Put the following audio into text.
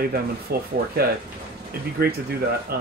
Them in full 4K. It'd be great to do that.